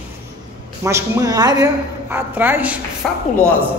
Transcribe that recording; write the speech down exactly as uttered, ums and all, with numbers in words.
Mas com uma área atrás fabulosa.